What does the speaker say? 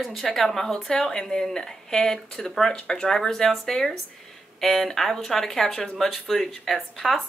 And check out my hotel and then head to the brunch. Our driver's downstairs, and I will try to capture as much footage as possible.